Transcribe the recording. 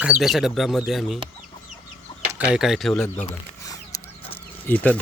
खाद्याच्या डब्यामध्ये आम्ही काय काय ठेवलं बघा. इथं.